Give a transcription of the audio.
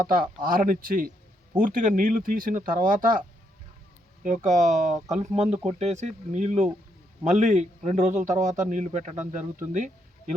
ఆరనిచ్చి పూర్తిగా నీళ్లు తీసిన తర్వాత ఈ యొక్క కలుపు మందు కొట్టేసి నీళ్లు మళ్ళీ 2 రోజుల తర్వాత నీళ్లు పెట్టడం జరుగుతుంది.